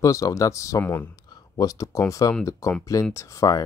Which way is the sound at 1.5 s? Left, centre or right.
Left.